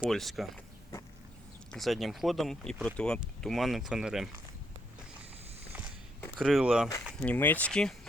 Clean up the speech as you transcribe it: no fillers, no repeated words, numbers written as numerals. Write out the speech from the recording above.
Польська. Заднім ходом і протитуманним фонарем. Крила німецькі.